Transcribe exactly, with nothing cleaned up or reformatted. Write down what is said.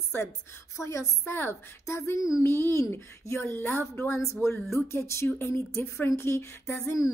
Concepts for yourself doesn't mean your loved ones will look at you any differently, doesn't.